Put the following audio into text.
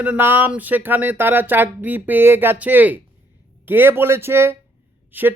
নাম, সেখানে তারা চাকরি পেয়ে গেছে। কে বলেছে? সেটা?